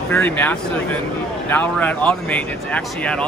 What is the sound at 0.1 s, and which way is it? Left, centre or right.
Speech, centre.